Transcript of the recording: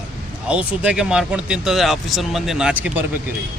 ಅವು ಸುದ್ದಾಗೆ ಮಾರ್ಕೊಂಡು ತಿಂತದೆ ಆಫೀಸರ್ ಮಂದಿ ನಾಚಿಕೆ ಬರ್ಬೇಕು ರೀ.